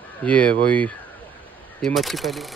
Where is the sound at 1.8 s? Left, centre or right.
Centre.